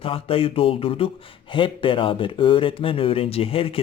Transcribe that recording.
Tahtayı doldurduk. Hep beraber öğretmen, öğrenci, herkes.